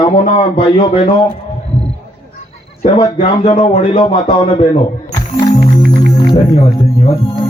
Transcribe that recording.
ગામોના ભાઈઓ બહેનો તેમજ ગ્રામજનો, વડીલો, માતાઓ અને બહેનો. ધન્યવાદ, ધન્યવાદ.